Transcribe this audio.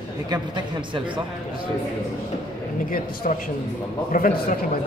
He can protect himself، صح؟ Negate destruction, prevent destruction by.